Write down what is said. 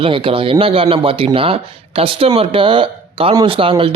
கேட்குறாங்க. என்ன காரணம் பார்த்தீங்கன்னா, கஸ்டமர்கிட்ட கார்மெண்ட்ஸ் நாங்கள்கிட்ட.